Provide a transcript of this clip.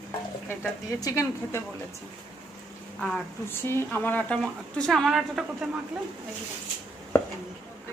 এটা দিয়ে চিকেন খেতে বলেছে। আর টুসি আমার আটা, টুসি আমার আটাটা কোথায় মাখলে? এই।